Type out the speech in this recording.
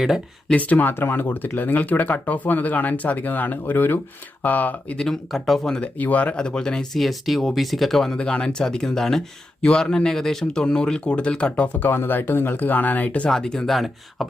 List മാത്രമാണ് കൊടുത്തിട്ടുള്ളത്. നിങ്ങൾക്കിവിടെ കട്ട് ഓഫ് വന്നത് കാണാൻ സാധിക്കുന്നതാണ്. ഓരോരോ ഇതിനും കട്ട് ഓഫ് വന്നത് UR, അതുപോലെ തന്നെ SC, ST, OBCക്കൊക്കെ വന്നത് കാണാൻ സാധിക്കുന്നതാണ്. URന് തന്നെ ഏകദേശം 90-ൽ കൂടുതൽ കട്ട് ഓഫ് ഒക്കെ വന്നതായിട്ട് നിങ്ങൾക്ക് കാണാനായിട്ട് സാധിക്കുന്നതാണ്. അപ്പോൾ